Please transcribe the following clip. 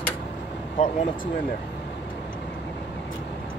Part one of two in there.